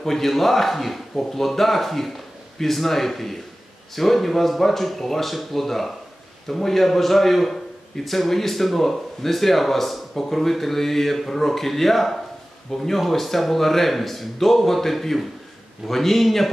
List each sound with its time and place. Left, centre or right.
0.0 s a man's voice: centre